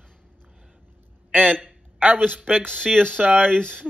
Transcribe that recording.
And I respect CSI's.